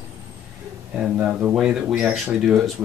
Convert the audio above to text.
And the way that we actually do it is we